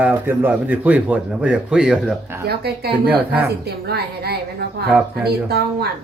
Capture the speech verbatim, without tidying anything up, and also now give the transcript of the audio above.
เต็มร้อยมันสิคุยโพดนะบ่อยากคุยอยู่ดอก ครับ เดี๋ยวใกล้ๆ เป็นแนวทาง มื้อก็สิเต็มร้อยให้ได้แม่นบ่พ่อ ครับ อันนี้ แม่นอยู่ ต้องวัด